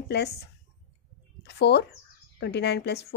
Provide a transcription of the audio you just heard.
Plus 4, 29 plus 4.